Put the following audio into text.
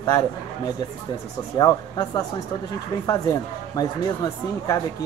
Né, de assistência social, essas ações todas a gente vem fazendo, mas mesmo assim cabe aqui.